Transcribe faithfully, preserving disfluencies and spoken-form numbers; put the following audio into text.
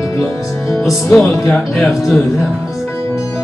Glas och skolka efter rast.